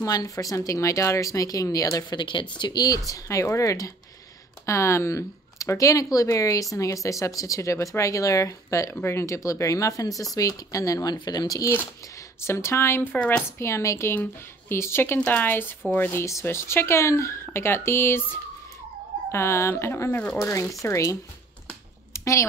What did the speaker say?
One for something my daughter's making, the other for the kids to eat. I ordered organic blueberries, and I guess they substituted with regular, but we're going to do blueberry muffins this week, and then one for them to eat. Some thyme for a recipe I'm making. These chicken thighs for the Swiss chicken. I got these. I don't remember ordering three. Anyway.